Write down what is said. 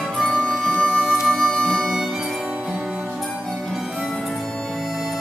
(no speech)